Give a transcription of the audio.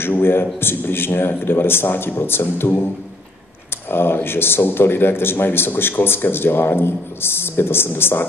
Je přibližně k 90%, že jsou to lidé, kteří mají vysokoškolské vzdělání z 75.